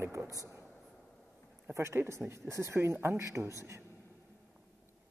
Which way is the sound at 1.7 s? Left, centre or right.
Right.